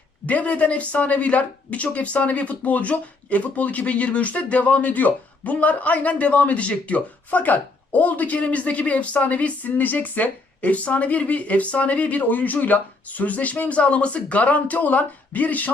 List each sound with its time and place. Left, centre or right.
0.3 s speech: left